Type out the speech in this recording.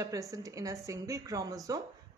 Present in a single chromosome.